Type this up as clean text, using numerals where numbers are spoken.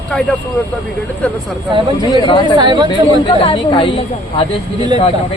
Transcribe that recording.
कायदा सुव्यवस्था बिघडली त्याला सरकार तुम्ही राज ठाकरेंची भेट घेतली, त्यांनी काही आदेश दिलेत का किंवा काही?